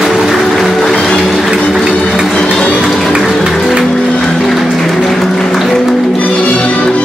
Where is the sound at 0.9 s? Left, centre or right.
Centre.